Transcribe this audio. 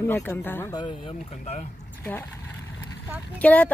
Mẹ cầm ta. Dạ. Cái đó.